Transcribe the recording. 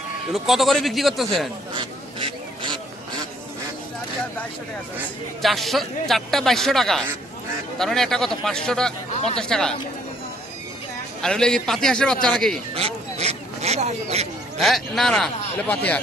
এগুলো কত করে বিক্রি করতেছেন? 400, চারটা 2200 টাকা। তার মানে একটা কত? 550 টাকা। আর এগুলো কি পাতি হাঁসের বাচ্চা নাকি? হ্যাঁ, না না, এগুলো পাতি হাঁস।